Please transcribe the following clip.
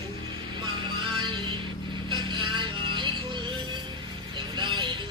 มากมาย ทักทายหลายคน ยังได้